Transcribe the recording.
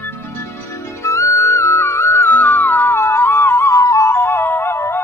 (no speech)